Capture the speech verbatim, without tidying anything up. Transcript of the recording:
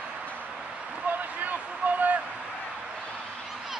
Voetballen, Jules, voetballen!